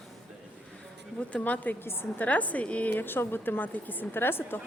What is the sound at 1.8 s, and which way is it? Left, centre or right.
Speech, left.